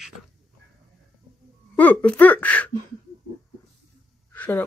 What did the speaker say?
Oh, it fits. Shut up.